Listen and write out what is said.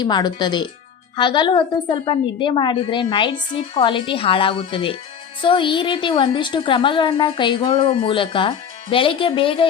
ಮಾಡುತ್ತದೆ. ಹಗಲು ಹೊತ್ತು ಸ್ವಲ್ಪ ನಿದ್ದೆ ಮಾಡಿದರೆ night sleep quality ಹಾಳಾಗುತ್ತದೆ. ಸೊ ಈ ರೀತಿ ಒಂದಿಷ್ಟು ಕ್ರಮಗಳನ್ನು ಕೈಗೊಳ್ಳುವ ಮೂಲಕ ಬೆಳಿಗ್ಗೆ ಬೇಗ.